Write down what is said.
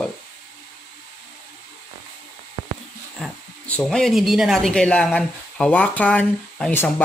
So ngayon, hindi na natin kailangan hawakan ang isang